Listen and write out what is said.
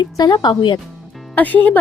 चला पाहूयात. अशी ही.